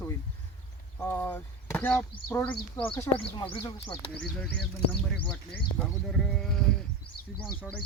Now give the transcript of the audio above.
होईल. ह्या प्रोडक्ट कसे वाटले तुम्हाला? रिझल्ट कसे वाटले? रिझल्ट एकदम नंबर एक वाटले. अगोदर सिबॉन सोडायची.